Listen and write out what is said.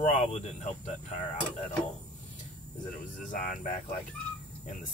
Probably didn't help that tire out at all, is that it was designed back like in the